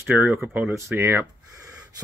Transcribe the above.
Stereo components, the amp.